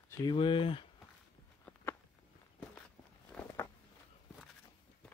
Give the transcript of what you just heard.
Sí, güey.